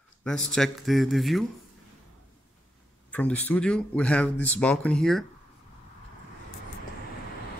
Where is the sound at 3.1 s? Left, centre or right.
Centre.